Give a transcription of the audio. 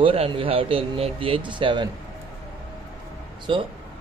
And we have to eliminate the edge 7. So